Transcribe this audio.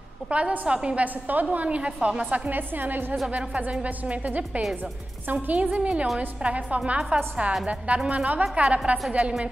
O Plaza Shopping investe todo ano em reforma, só que nesse ano eles resolveram fazer um investimento de peso. São 15 milhões para reformar a fachada, dar uma nova cara à praça de alimentação.